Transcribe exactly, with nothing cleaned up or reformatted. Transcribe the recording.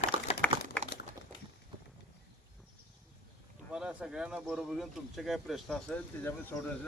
तुम्हाला सगळ्यांना बरोबर घेऊन तुमचे काय प्रश्न असेल त्याच्यामध्ये सोडवण्यासाठी.